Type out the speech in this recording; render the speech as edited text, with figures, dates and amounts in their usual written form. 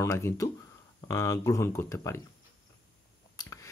কিন্তু গ্রহণ করতে পারি।